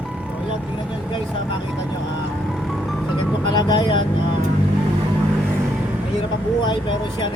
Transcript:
So ayan, tingnan nyo guys, makita nyo, sa ganitong kalagayan, mahirap ang buhay pero siya.